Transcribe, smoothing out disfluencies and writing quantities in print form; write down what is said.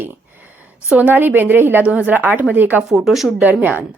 सोनाली बेंद्रे हिला 2008मध्ये एका फोटोशूट दरम्यान.